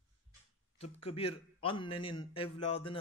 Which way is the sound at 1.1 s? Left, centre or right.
Centre.